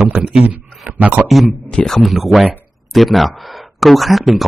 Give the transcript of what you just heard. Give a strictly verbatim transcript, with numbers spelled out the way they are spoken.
Không cần in, mà có in thì lại không dùng được where. Tiếp nào, câu khác mình có.